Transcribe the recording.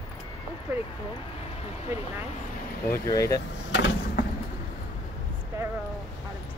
It's pretty cool. It's pretty nice. What would you rate it? Sparrow out of